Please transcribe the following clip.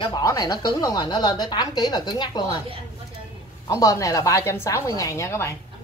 Cái vỏ này nó cứng luôn rồi, nó lên tới 8 kg là cứng ngắc luôn rồi. Ống bơm này là 360 ngàn nha các bạn.